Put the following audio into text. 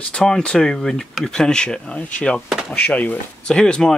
It's time to replenish it. Actually, I'll show you it. So here is my